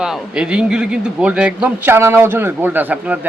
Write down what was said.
এই রিংগুলি কিন্তু গোল্ড, একদম 4 আনা ওজনের গোল্ড আছে। আপনারা।